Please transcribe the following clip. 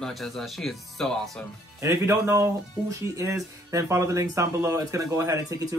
Marchesa, she is so awesome. And if you don't know who she is, then follow the links down below. It's gonna go ahead and take you to